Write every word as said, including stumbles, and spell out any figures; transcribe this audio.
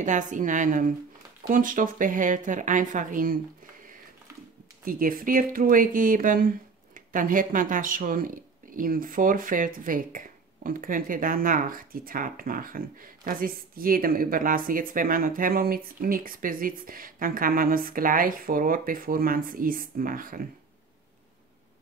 Das in einem Kunststoffbehälter einfach in die Gefriertruhe geben, dann hätte man das schon im Vorfeld weg und könnte danach die Tarte machen. Das ist jedem überlassen. Jetzt, wenn man einen Thermomix besitzt, dann kann man es gleich vor Ort, bevor man es isst, machen.